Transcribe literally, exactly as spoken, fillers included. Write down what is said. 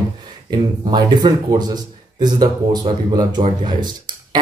In my different courses, this is the course where people have joined the highest.